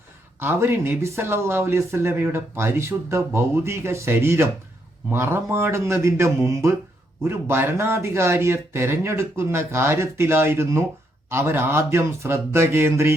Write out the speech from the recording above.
അവർ നബി സല്ലല്ലാഹു അലൈഹി വസല്ലമയുടെ പരിശുദ്ധ ഭൗതിക ശരീരം മറമാടുന്നതിന്റെ മുമ്പ് ഒരു ഭരണാധികാരിയെ തെരഞ്ഞെടുക്കുന്ന കാര്യത്തിലായിരുന്നു അവരാദ്യം ശ്രദ്ധ.